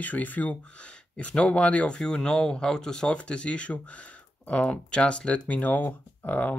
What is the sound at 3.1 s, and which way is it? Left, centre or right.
Speech, left.